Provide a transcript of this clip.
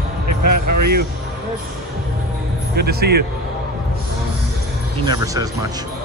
Hey Pat, how are you? Good to see you. He never says much.